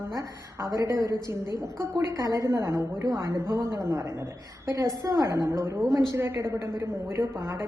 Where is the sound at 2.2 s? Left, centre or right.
Right.